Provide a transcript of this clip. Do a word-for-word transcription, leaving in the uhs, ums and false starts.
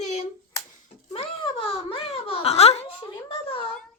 Merhaba, merhaba. Aa! Ben Şirin Baba.